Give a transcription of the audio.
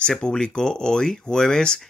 Se publicó hoy, jueves.